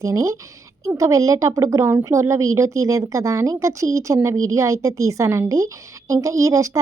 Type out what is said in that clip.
ఇంకా వెళ్ళేటప్పుడు గ్రౌండ్ ఫ్లోర్లో వీడియో తీయలేదు కదా అని ఇంకా చిన్న వీడియో అయితే తీసానండి. ఇంకా ఈ.